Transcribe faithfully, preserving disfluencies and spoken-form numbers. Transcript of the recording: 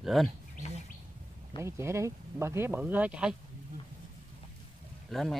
Lên. Lấy cái chẻ đi, ba ghế bự ơi trời. Lên.